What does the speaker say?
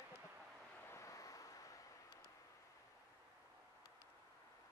Пока.